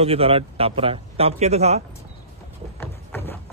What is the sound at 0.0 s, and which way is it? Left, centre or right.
Speech, centre.